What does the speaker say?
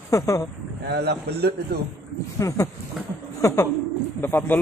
Yalah, belut itu. Dapat belut.